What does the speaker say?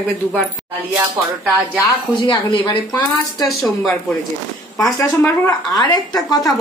দুবার ডালিয়া পরোটা যা খুশি। এখন এবারে 5টা সোমবার পড়েছে, 5টা সোমবার পড়ে। আর একটা কথা।